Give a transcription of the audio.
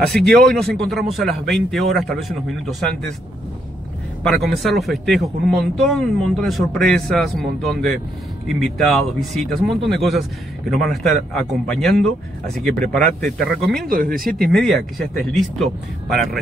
Así que hoy nos encontramos a las 20 horas, tal vez unos minutos antes, para comenzar los festejos con un montón, un montón de sorpresas, un montón de invitados, visitas, un montón de cosas que nos van a estar acompañando. Así que prepárate, te recomiendo desde 7:30 que ya estés listo para